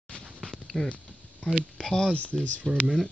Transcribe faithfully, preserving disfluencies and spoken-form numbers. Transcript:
All right, I paused this for a minute.